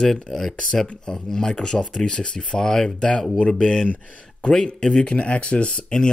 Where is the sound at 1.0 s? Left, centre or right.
Left.